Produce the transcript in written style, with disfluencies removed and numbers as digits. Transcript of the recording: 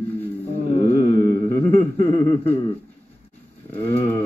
Ooh. Ooh.